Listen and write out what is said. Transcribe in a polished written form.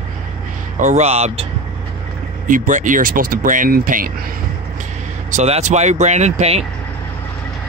or robbed, you're supposed to brand and paint. So that's why we brand and paint.